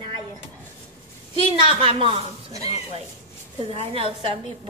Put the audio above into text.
She's not my mom, so don't like, because I know some people.